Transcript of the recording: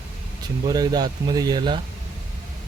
चिंबोरा एकदा आतमध्ये गेला.